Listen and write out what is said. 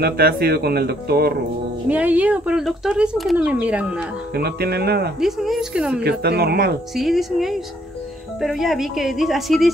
¿No te has ido con el doctor o...? Me ha ido, pero el doctor dicen que no me miran nada. ¿Que no tiene nada? Dicen ellos que no. Que está normal. Sí, dicen ellos. Pero ya vi que así.